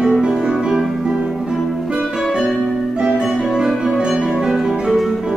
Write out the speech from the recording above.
(no speech)